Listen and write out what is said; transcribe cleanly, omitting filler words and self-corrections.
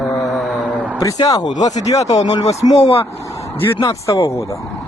Присягу 29.08.19 года.